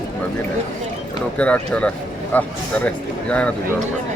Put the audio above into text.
नवीन आहे, डोक्यावर हात ठेवला. आ अरे, मी आहे ना तुझ्याबरोबर.